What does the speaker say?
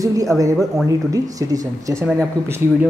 Available only to the citizen. जैसे मैंने आपको पिछली वीडियो।